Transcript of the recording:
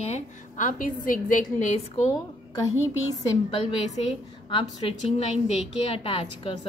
आप इस zigzag less को कहीं भी सिंपल वे से आप स्टिचिंग लाइन दे के अटैच कर सकते।